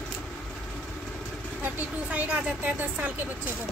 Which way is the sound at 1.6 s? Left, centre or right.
Centre.